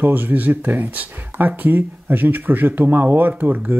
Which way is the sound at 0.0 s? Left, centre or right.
Right.